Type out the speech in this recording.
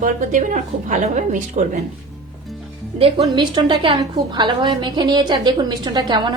অল্প দেবেন আর খুব ভালোভাবে মিক্সড করবেন। দেখুন মিশ্রণটাকে আমি খুব ভালোভাবে মেখে নিয়েছি। আর দেখুন মিশ্রণটা কেমন।